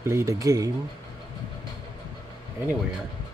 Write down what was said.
Play the game anywhere.